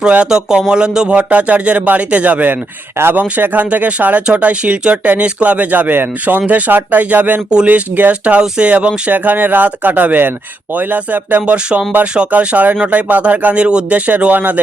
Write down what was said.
প্রয়াত কমলেন্দু ভট্টাচার্যের বাড়িতে যাবেন এবং সেখান থেকে 6:30টায় শিলচর টেনিস ক্লাবে যাবেন। সন্ধে 7টায় যাবেন পুলিশ গেস্ট হাউসে এবং সেখানে রাত কাটাবেন। 1 সেপ্টেম্বর সোমবার সকাল 9:30টায় পাথারকান্দির উদ্দেশ্যে রওনা।